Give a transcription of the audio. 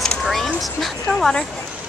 Green, no water.